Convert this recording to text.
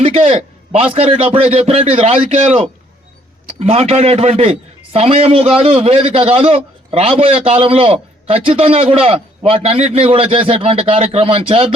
అందుకే భాస్కర్ రెడ్డి అప్పుడే చెప్పినట్టు ఇది రాజకీయాలు మాట్లాడేటువంటి సమయము కాదు, వేదిక కాదు. రాబోయే కాలంలో ఖచ్చితంగా కూడా వాటిని అన్నింటినీ కూడా చేసేటువంటి కార్యక్రమాన్ని చేద్దాం.